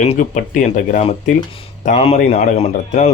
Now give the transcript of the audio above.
வெங்குப்பட்டு என்ற கிராமத்தில் தாமரை நாடக மன்றத்தினால்.